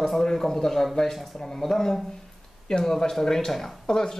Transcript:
Teraz na drugim komputerze wejść na stronę modemu i anulować te ograniczenia. O zabezpieczenie.